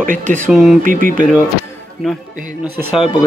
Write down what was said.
Este es un pipi, pero no se sabe porque